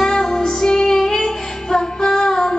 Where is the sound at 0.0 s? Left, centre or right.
Centre.